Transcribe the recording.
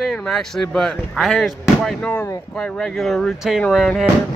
Seen him actually, but I hear it's quite normal, quite regular routine around here.